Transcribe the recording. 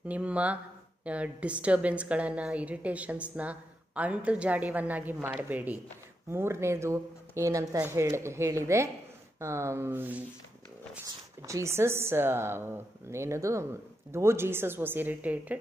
ನಿಮ್ಮ ಡಿಸ್ಟರ್ಬೆನ್ಸ್ಗಳನ್ನು, ಇರಿಟೇಷನ್ಸ್ನ ಅಂಟು ಜಾಡಿವನ್ನಾಗಿ ಮಾಡಬೇಡಿ. ಮೂರನೇದು ಏನಂತ ಹೇಳಿದೆ ಜೀಸಸ್, ಏನದು, though Jesus was irritated.